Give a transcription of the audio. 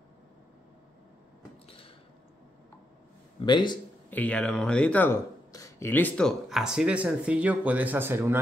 ¿Veis? Y ya lo hemos editado. Y listo, así de sencillo puedes hacer una